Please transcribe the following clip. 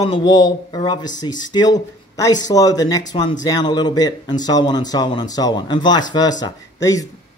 On the wall are obviously still. They slow the next ones down a little bit, and so on and so on and so on, and vice versa. These